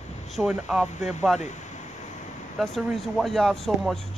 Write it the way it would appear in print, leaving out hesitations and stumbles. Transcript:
showing off their body. That's the reason why you have so much.